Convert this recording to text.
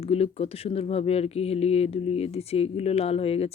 গুলো কত সুন্দরভাবে আর কি হেলিয়ে দুলিয়ে দিচ্ছে, এগুলো লাল হয়ে গেছে।